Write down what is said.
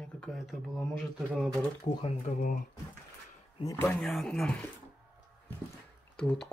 Какая-то была. Может, это наоборот кухонка была. Непонятно. Тут.